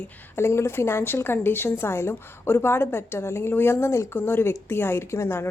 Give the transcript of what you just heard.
അല്ലെങ്കിൽ ഒരു financial conditions ആയാലും ഒരുപാട് ബെറ്റർ അല്ലെങ്കിൽ ഉയർന്നു നിൽക്കുന്ന ഒരു വ്യക്തിയായിരിക്കും എന്നാണ്.